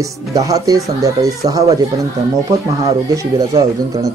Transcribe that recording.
10 ते संध्याकाळी 6 वाजेपर्यंत मोफत महाआरोग्य शिबिराचं आयोजन करण्यात.